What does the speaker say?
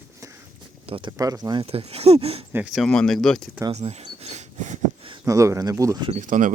То тепер, знаєте, як в цьому анекдоті, та знаєш. Ну добре, не буду, щоб ніхто не.